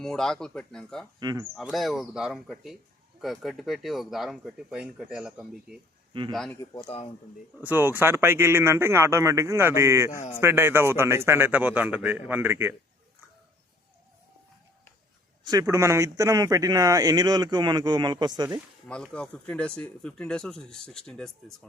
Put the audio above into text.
మూడు ఆకులు పెట్టినాక అప్పుడే ఒక దారం కట్టి కట్టి పెట్టి ఒక దారం కట్టి పైన కట్టేయాల కంబికి, దానికి పోతా ఉంటుంది. సో ఒకసారి పైకి వెళ్ళిందంటే ఇంకా ఆటోమేటిక్గా అది స్ప్రెడ్ అవుతా పోతుంది, ఎక్స్పాండ్ అవుతా పోతా ఉంటుంది పందిరికి. సో ఇప్పుడు మనం విత్తనం పెట్టిన ఎన్ని రోజులకు మనకు మొలకొస్తుంది? మళ్ళీ 15 days, 15 days, 16 days తీసుకుంటాం.